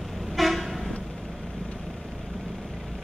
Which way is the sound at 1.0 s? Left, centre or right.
Centre.